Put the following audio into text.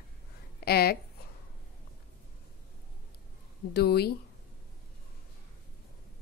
1, 2।